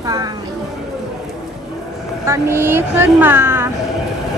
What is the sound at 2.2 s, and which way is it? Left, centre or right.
Speech, centre.